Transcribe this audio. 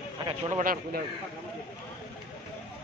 అక్కడ చూడబడాలి.